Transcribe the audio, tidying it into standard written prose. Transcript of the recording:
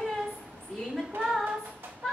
Us. See you in the class.